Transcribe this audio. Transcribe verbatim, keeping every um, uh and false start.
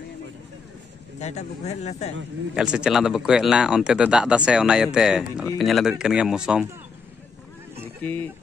L C ᱪᱟᱞᱟᱣ ᱫᱚ ᱵᱟᱠᱚ ᱦᱮᱡ ᱞᱮᱱᱟ, ᱚᱱᱛᱮ ᱫᱚ ᱫᱟᱜ ᱫᱟᱥᱮ ᱚᱱᱟ ᱤᱭᱟᱹᱛᱮ ᱯᱮ ᱧᱮᱞ ᱫᱟᱲᱮᱭᱟᱜ ᱠᱟᱱ ᱜᱮᱭᱟ ᱢᱳᱥᱚᱢ।